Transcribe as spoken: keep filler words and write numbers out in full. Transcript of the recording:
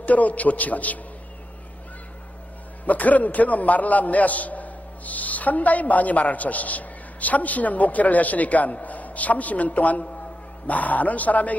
절대로 좋지가 않습니다. 뭐 그런 경험 말하려면 내가 상당히 많이 말할 수 있어요. 삼십 년 목회를 했으니까 삼십 년 동안 많은 사람에게.